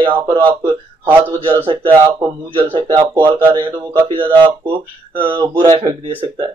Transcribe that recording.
यहाँ पर आपको हाथ वो जल सकता है, आपका मुंह जल सकता है, आप कॉल कर रहे हैं तो वो काफी ज्यादा आपको बुरा इफेक्ट दे सकता है।